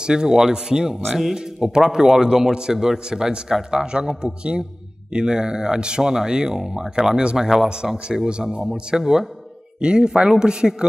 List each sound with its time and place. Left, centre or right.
0.0 s a man's voice: centre